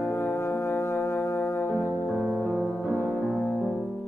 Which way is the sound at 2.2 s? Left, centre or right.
Right.